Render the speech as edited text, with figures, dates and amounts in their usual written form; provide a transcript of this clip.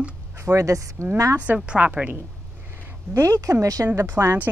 For this massive property. They commissioned the planting.